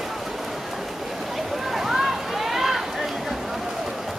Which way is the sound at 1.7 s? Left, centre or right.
Centre.